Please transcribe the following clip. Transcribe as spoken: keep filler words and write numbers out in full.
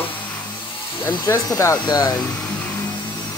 I'm just about done.